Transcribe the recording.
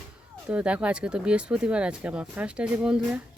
তো দেখো আজকে তো বৃহস্পতিবার, আজকে আমার ফার্স্ট আছে বন্ধুরা।